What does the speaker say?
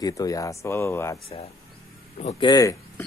Gitu ya, slow aja. Oke.